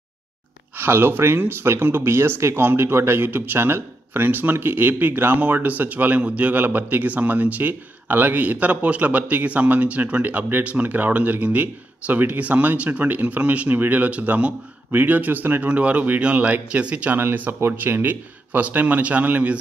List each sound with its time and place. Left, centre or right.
0.7 s a man's voice: right
17.2 s a man's voice: right